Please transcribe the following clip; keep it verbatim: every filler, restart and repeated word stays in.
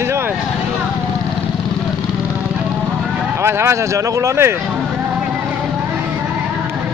Mas. Awas, awas, aja ono kulone.